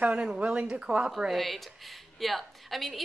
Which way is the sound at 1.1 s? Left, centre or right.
Centre.